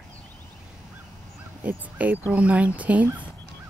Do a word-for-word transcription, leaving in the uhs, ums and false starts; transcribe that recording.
It's April nineteenth.